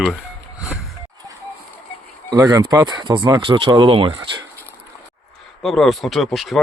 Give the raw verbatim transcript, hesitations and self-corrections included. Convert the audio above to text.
Legend padł, to znak, że trzeba do domu jechać. Dobra, już skończyłem poszukiwania.